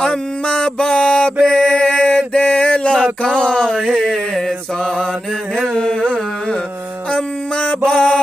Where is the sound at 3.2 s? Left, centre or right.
Left.